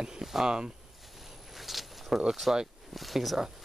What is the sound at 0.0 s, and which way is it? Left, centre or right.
Speech, right.